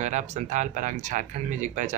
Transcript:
अगर आप संथाल पराग झारखंड में एक बार।